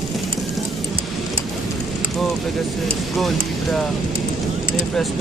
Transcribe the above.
Go Pegasus, go Libra. Libra.